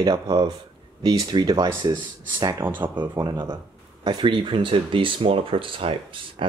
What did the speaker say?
Made up of these three devices stacked on top of one another. I 3D printed these smaller prototypes.